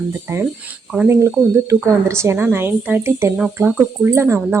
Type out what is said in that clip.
வந்துட்டேன். குழந்தைங்களுக்கும் வந்து தூக்கம் வந்துருச்சு. ஏன்னா 9:30 10 o'clockக்குள்ளே நான் வந்து.